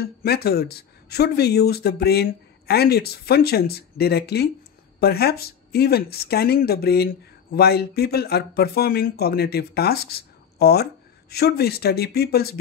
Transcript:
Methods. Should we use the brain and its functions directly, perhaps even scanning the brain while people are performing cognitive tasks, or should we study people's